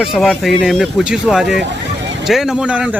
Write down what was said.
સવાર થઈને એમને પૂછીશું આજે. જય નમો નારાયણ.